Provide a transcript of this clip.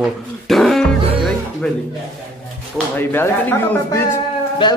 কি পাইলি? ও ভাই, ব্যালকনি ভিউজ বিচ।